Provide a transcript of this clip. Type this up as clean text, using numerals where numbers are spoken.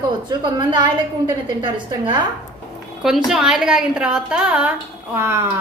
కొంతమంది ఆయిల్ ఎక్కువ ఉంటేనే తింటారు ఇష్టంగా. కొంచెం ఆయిల్ కాగిన తర్వాత.